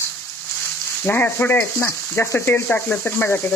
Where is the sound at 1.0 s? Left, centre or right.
Left.